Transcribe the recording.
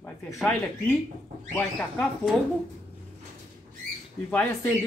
Vai fechar ele aqui, vai tacar fogo e vai acender.